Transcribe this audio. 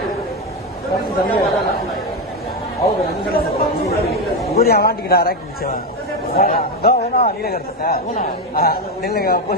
Guri ang lanti kita rak bicha. Do na lila karta. Nilga.